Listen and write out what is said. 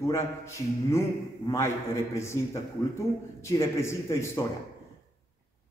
Și nu mai reprezintă cultul, ci reprezintă istoria.